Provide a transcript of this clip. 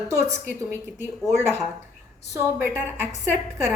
कळतोच की तुम्ही किती ओल्ड आहात. So better accept करा.